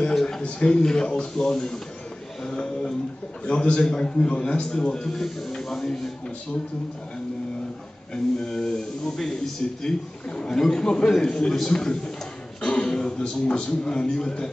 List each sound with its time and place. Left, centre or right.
0.1 s a sound: centre
0.4 s speech: centre
8.1 s speech: centre